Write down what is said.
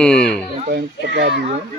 Yang paling terpadi ya.